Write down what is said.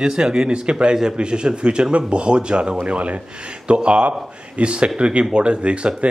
जैसे अगेन इसके price appreciation future में बहुत ज़्यादा होने वाले हैं। तो आप इस सेक्टर की इंपॉर्टेंस देख सकते हैं।